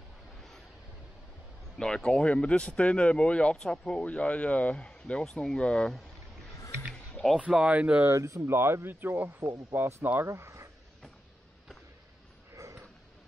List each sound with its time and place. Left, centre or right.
1.8 s speech: centre
6.9 s music: centre
7.3 s speech: centre
8.0 s speech: right
10.2 s a sound: right